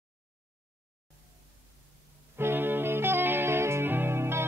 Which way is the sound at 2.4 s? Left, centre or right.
Right.